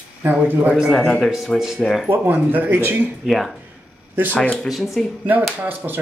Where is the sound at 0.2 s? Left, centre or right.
Right.